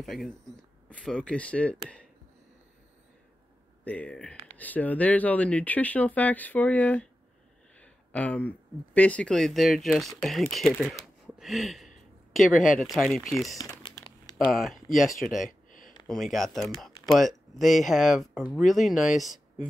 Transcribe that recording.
If I can focus it there. So there's all the nutritional facts for you. Basically, they're just Caper had a tiny piece yesterday when we got them, but they have a really nice